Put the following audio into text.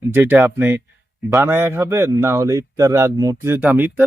যেটা আপনি বানায়া খাবেন, না হলে ইফতার আগ মুহূর্তে, যেটা আমি ইফতার।